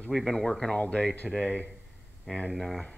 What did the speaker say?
We've been working all day today, and